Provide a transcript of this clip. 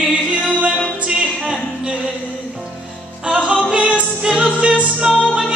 You empty-handed. I hope you still feel small when